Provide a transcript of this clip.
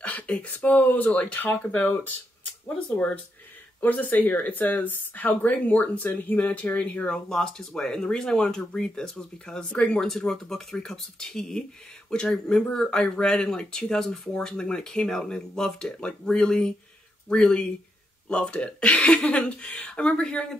expose or like talk about, what is the words? What does it say here? It says how Greg Mortenson, humanitarian hero, lost his way. And the reason I wanted to read this was because Greg Mortenson wrote the book Three Cups of Tea, which I remember I read in like 2004 or something when it came out, and I loved it. Like really, really loved it. And I remember hearing